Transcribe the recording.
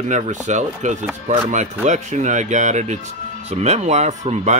Never sell it because it's part of my collection. I got it. It's a memoir from